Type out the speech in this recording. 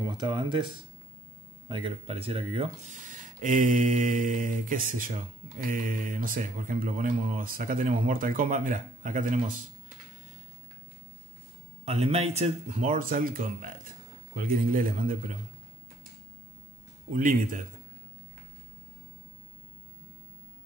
Como estaba antes. Ahí que pareciera que quedó. Qué sé yo. No sé, por ejemplo, ponemos. Acá tenemos Mortal Kombat. Mirá, acá tenemos Unlimited Mortal Kombat. Cualquier inglés les mandé, pero Unlimited.